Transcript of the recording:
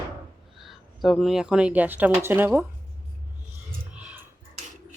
তো আমি এখন এই গ্যাসটা মুছে নেব।